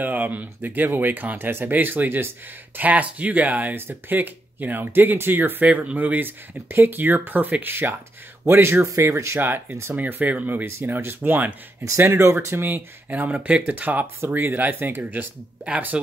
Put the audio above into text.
the giveaway contest, I basically just tasked you guys to pick, you know, dig into your favorite movies and pick your perfect shot. What is your favorite shot in some of your favorite movies? You know, just one, and send it over to me, and I'm going to pick the top three that I think are just absolutely